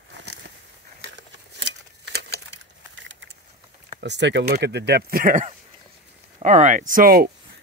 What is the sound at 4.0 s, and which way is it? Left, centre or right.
Speech, right.